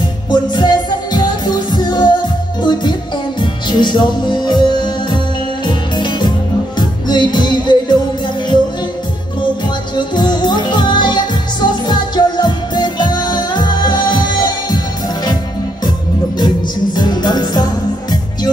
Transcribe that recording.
Buồn xe rất nhớ thu xưa, tôi biết em chiều gió mưa. Người đi về đâu ngàn lối, màu hoa chiều thu úa phai, xót xa cho lòng tê tái. Ngập ngừng sương rơi vắng xa.